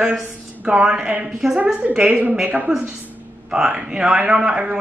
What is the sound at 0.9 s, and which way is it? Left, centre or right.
Speech, right.